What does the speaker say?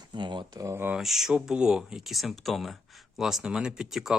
От. Що було, які симптоми? Власне, у мене підтікало.